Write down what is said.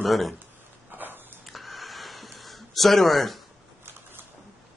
Many. So anyway,